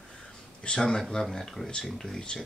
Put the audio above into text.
И самое главное, откроется интуиция.